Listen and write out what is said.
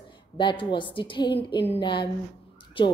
that was detained in